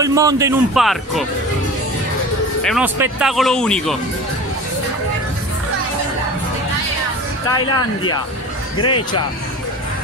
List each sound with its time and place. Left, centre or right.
0.0 s speech: centre
2.6 s speech: centre
7.5 s speech: centre
8.7 s speech: left